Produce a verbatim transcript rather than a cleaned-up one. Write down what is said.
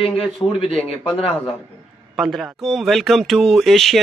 देंगे, सूट भी देंगे पंद्रह हजार रुपये। पंद्रह। Welcome to Asian.